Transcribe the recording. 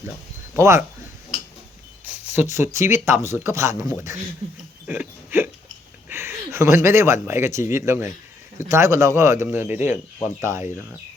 แล้ว เพราะว่า สุดๆชีวิตต่ำสุดก็ผ่านมาหมด มันไม่ได้หวั่นไหวกับชีวิตแล้วไง สุดท้ายคนเราก็ดำเนินไปด้วยความตายนะฮะ